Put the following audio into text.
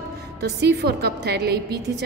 તો C four cup થાય, એટલે એ પીથી.